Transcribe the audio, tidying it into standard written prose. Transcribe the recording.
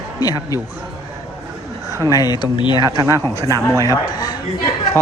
นี่ครับอยู่ ข้างในตรงนี้นะครับ ทางด้านของสนามมวยครับ